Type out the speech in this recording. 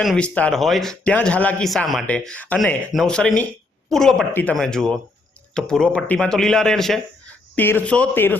વિસ્તાર હોય ત્યાં જ હાલાકી શા માટે? અને નવસારીની પૂર્વ પટ્ટી તમે જુઓ તો પૂર્વ પટ્ટીમાં તો લીલા રેડ છે. 1300.